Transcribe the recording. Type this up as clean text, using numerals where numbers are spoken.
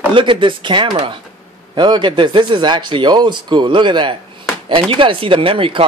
Look at this camera. Look at this. This is actually old school. Look at that. And you got to see the memory card.